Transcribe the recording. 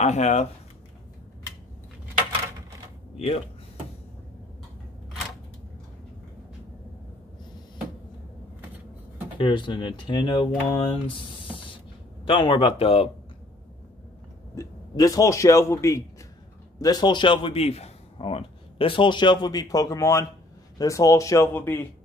I have. Yep. Here's the Nintendo ones. Don't worry about the. This whole shelf would be. This whole shelf would be. Hold on. This whole shelf would be Pokemon. This whole shelf would be.